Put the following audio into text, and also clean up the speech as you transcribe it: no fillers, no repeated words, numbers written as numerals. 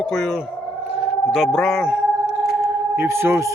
Спокою, добра і всього.